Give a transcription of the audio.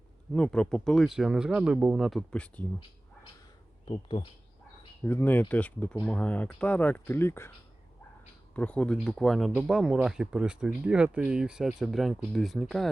Ну, про попелицю я не згадую, бо вона тут постійно. Тобто від неї теж допомагає Актара, Актелік. Проходить буквально доба, мурахи перестають бігати, і вся ця дрянь кудись зникає.